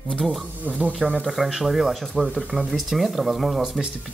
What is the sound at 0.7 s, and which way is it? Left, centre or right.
Speech, right.